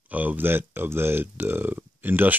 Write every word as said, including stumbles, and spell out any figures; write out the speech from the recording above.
of that of that uh, industrial.